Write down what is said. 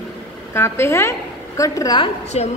कहाँ पे है? कटरा, जम्मू।